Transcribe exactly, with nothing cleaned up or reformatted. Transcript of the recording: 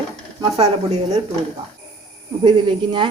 മസാലപ്പൊടികൾ ഇട്ട് കൊടുക്കാം. അപ്പോൾ ഇതിലേക്ക് ഞാൻ